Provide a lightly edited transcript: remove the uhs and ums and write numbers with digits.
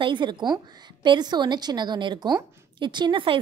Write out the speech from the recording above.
Size இருக்கும். பெருசு ஒன்று, சின்னது ஒன்று இருக்கும். இது சின்ன சைஸ்.